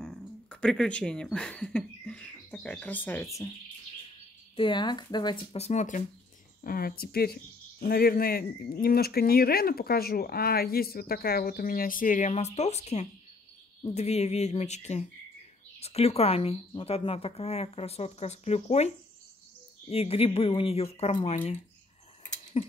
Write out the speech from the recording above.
К приключениям. Такая красавица. Так, давайте посмотрим. Теперь, наверное, немножко не Ирену покажу, а есть вот такая вот у меня серия Мостовски. Две ведьмочки с клюками. Вот одна такая красотка с клюкой. И грибы у нее в кармане.